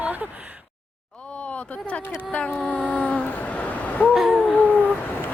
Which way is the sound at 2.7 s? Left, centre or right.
Left.